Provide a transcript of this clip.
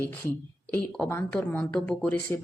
দেখি। এই অবান্তর মন্তব্য করে সে।